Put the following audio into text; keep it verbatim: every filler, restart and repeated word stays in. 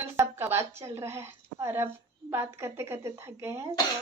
सबका बात चल रहा है और अब बात करते करते थक गए हैं। तो।